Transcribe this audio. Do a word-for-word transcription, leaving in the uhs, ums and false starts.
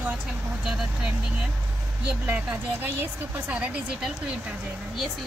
आजकल बहुत ज़्यादा ट्रेंडिंग है। ये ब्लैक आ जाएगा, ये इसके ऊपर सारा डिजिटल प्रिंट आ जाएगा। ये।